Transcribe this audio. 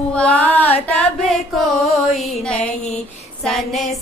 हुआ तब कोई नहीं।